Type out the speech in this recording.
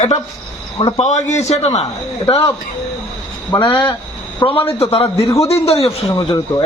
এটা মানে পাওয়া গিয়েছে এটা না, এটা মানে প্রমাণিত, তারা দীর্ঘদিন ধরে এই ব্যবসার সঙ্গে জড়িত।